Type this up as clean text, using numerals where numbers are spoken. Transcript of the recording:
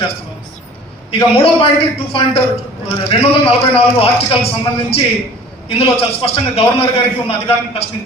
చేస్తున్నాం. ఇక మూడో పాయింట్ 2.244 ఆర్టికల్ సంబంధించి ఇందులో చాలా స్పష్టంగా గవర్నర్ గారికి ఉన్న అధికారాన్ని.